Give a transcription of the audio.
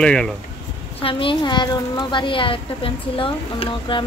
গেল। স্বামী হ্যাঁ অন্য বাড়ি আর একটা প্রেম ছিল, অন্য গ্রামে।